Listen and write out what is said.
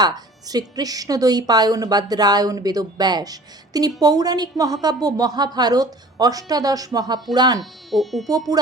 শ্রীকৃষ্ণ দ্বৈপায়ন বাদরায়ণ বেদব্যাস। তিনি পৌরাণিক মহাকাব্য মহাভারত, অষ্টাদশ মহাপুরাণ ও উপপুরাণ।